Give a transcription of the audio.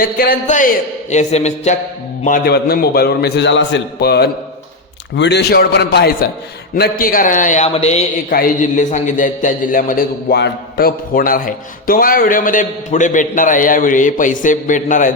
शेतकऱ्यांचा SMSच्या माध्यमातून मोबाईलवर मेसेज आला असेल, पण व्हिडिओ शेवटपर्यंत पाहायचा नक्की, कारण यामध्ये काही जिल्हे सांगितले आहेत, त्या जिल्ह्यामध्ये वाटप होणार आहे. तुम्हाला व्हिडिओमध्ये पुढे भेटणार आहे, यावेळी पैसे भेटणार आहेत.